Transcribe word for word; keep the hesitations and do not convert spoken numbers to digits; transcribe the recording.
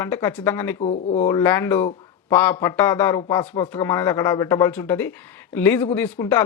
అంటే ఖచ్చితంగా నీకు ల్యాండ్ పా పట్టాదారు పాస్ పుస్తకం అనేది అక్కడ పెట్టవలసి ఉంటుంది. లీజుకు తీసుకుంటే.